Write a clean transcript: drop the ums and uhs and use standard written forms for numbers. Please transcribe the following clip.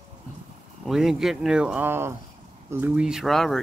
We didn't get no Luis Robert.